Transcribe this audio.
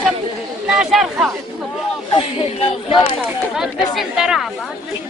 ܐܢܫܐ ܪܚܐ. ܒܣܝܡܬܐ ܪܒܐ.